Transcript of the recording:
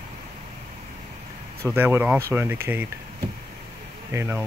So that would also indicate, you know,